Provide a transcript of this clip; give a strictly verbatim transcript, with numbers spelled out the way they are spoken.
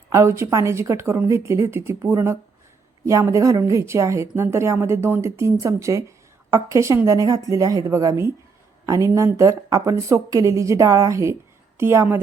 अळूची पाने जी कट करून घेतलेली होती ती पूर्ण यामध्ये घालून घ्यायची आहेत. नंतर यामध्ये दोन ते तीन चमचे अख्खे शेंगदाणे घातलेले आहेत बघा मी. आणि नंतर आपण सोक केलेली जी डाळ आहे ती यामध्ये.